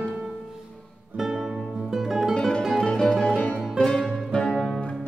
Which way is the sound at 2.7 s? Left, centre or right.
Centre.